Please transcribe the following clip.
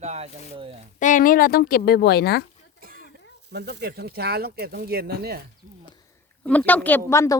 ได้จังเลยอ่ะ แตงนี้เราต้องเก็บบ่อยๆนะ มันต้องเก็บทั้งเช้าต้องเก็บทั้งเย็นนะเนี่ย มันต้องเก็บวันต่อ